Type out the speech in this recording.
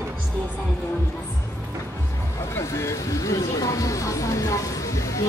指定されております。掲示板の破損や。